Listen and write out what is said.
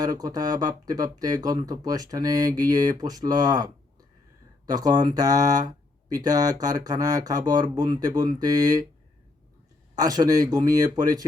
কথা ভাবতে ভাবতে গন্তব্যস্থানে গিয়ে পৌঁছল। তখন তা পিতা কারখানা খাবার বুনতে বুনতে আসনে ঘুমিয়ে পড়েছিল।